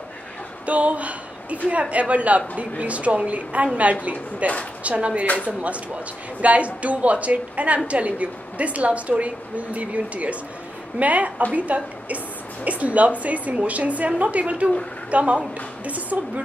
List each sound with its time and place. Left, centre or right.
0.7 s a woman's voice: right
5.2 s speech: left
5.5 s a woman's voice: right